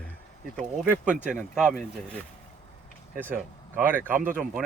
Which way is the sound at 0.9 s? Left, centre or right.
Centre.